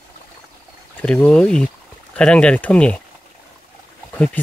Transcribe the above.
그리고 이 가장자리 톱니 거의.